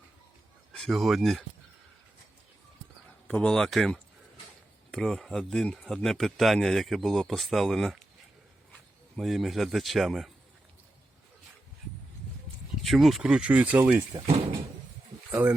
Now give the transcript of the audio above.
Сьогодні побалакаємо про одне питання, яке було поставлено моїми глядачами. Чому скручується листя? Але